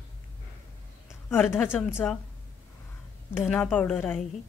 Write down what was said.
अर्धा चमचा धना पावडर आहे ही.